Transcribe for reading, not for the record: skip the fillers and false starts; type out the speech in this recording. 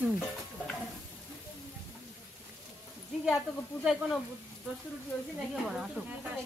জিজ্ঞা তো পূজায় কোনো দোষ ত্রুটি হয়েছে নাকি?